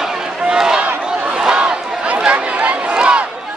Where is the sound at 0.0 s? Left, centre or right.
Centre.